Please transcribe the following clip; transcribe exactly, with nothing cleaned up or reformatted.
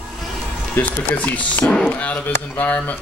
Just because he's so out of his environment.